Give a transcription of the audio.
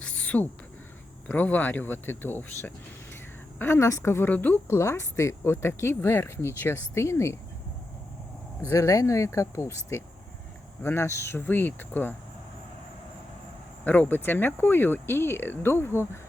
В суп проварювати довше. А на сковороду класти отакі верхні частини зеленої капусти. Вона швидко робиться м'якою і довго.